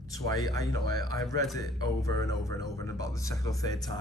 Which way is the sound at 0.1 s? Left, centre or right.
Centre.